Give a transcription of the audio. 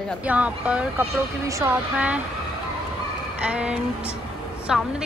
यहाँ पर कपड़ों की भी शॉप है एंड सामने।